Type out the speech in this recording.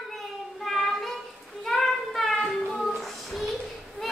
Male, la mamusi.